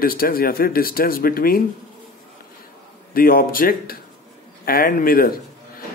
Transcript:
Distance या फिर distance between the object and mirror.